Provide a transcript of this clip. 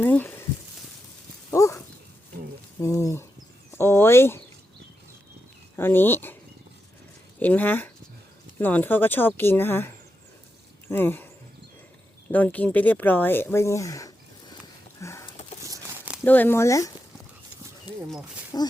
นึง โอ้ นี่ โอ้ย ตอนนี้ เห็นไหมคะ หนอนเขาก็ชอบกินนะคะ นี่ โดนกินไปเรียบร้อยไว้เนี่ย ด้วยหมดแล้ว